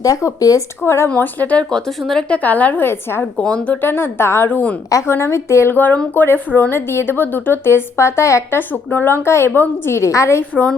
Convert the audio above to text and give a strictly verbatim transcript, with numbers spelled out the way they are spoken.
দেখো, পেস্ট করা মশলাটার কত সুন্দর একটা কালার হয়েছে, আর গন্ধটা না দারুণ। এখন আমি তেল গরম করে ফোড়নে দিয়ে দেবো দুটো তেজপাতা, একটা শুকনো লঙ্কা এবং জিরে। আর এই ফোড়ন।